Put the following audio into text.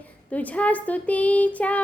तुझ्या स्तुतीच्या.